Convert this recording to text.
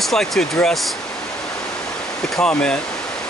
Just like to address the comment.